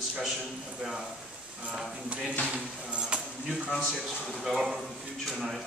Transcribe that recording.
Discussion about inventing new concepts for the developer of the future, and I